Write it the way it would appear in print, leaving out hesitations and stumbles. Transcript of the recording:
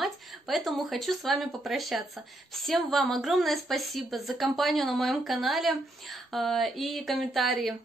Поэтому хочу с вами попрощаться. Всем вам огромное спасибо за компанию на моем канале и комментарии.